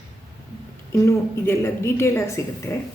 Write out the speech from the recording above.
ಇನ್ನು ಇದೆಲ್ಲ ಡೀಟೇಲಾಗಿ ಸಿಗುತ್ತೆ.